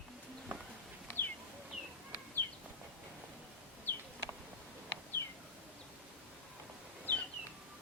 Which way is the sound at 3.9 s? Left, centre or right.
Left.